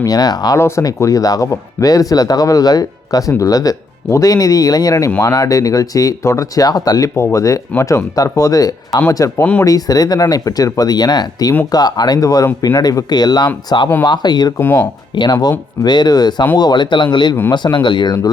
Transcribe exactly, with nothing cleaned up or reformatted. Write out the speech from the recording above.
என ஆலோசனை கூறியதாகவும் வேறு சில தகவல்கள் கசிந்துள்ளது. உதயநிதி இளைஞரணி மாநாடு நிகழ்ச்சி தொடர்ச்சியாக தள்ளிப்போவது மற்றும் தற்போது அமைச்சர் பொன்முடி சிறை தண்டனை பெற்றிருப்பது என திமுக அடைந்து வரும் பின்னடைவுக்கு எல்லாம் சாபமாக இருக்குமோ எனவும் வேறு சமூக வலைத்தளங்களில் விமர்சனங்கள் எழுந்துள்ளன.